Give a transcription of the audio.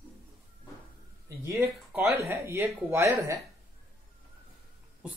ये एक कॉइल है, ये एक वायर है।